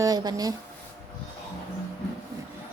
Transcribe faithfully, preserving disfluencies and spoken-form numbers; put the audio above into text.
ยวันนี้